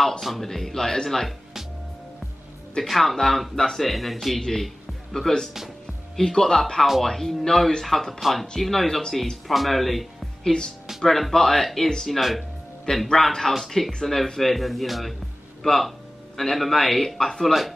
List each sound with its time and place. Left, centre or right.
0.2 s speech: centre
2.8 s speech: centre
10.4 s speech: centre
11.0 s speech: centre